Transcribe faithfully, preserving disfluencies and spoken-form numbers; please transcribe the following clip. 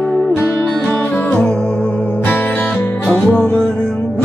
A woman in